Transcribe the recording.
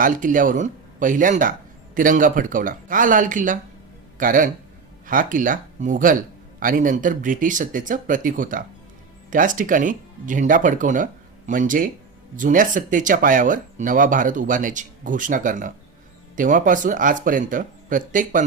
लाल किल्ल्यावरून पहिल्यांदा तिरंगा फडकवला. का लाल किल्ला? कारण हा किल्ला मुघल आणि नंतर ब्रिटिश सत्तेचं प्रतीक होता. त्याच ठिकाणी झेंडा फडकवणं म्हणजे जुन्या सत्तेच्या पायावर नवा भारत उभारण्याची घोषणा करणं. तेव्हापासून आजपर्यंत प्रत्येक